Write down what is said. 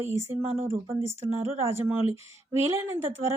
ఈ సినిమాను రూపొందిస్తున్నారు రాజమౌళి. వీలైనంత త్వరగా.